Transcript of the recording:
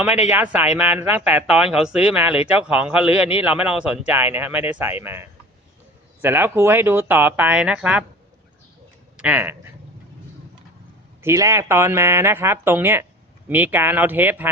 ไม่ได้ยัดใส่มาตั้งแต่ตอนเขาซื้อมาหรือเจ้าของเขารื้ออันนี้เราไม่ต้องสนใจนะฮะไม่ได้ใส่มา เสร็จแล้วครูให้ดูต่อไปนะครับ ทีแรกตอนมานะครับ ตรงเนี้ยมีการเอาเทปพัน